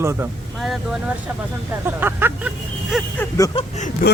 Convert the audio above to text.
होतं? माझं 2 वर्षापासून ठरलं. 2.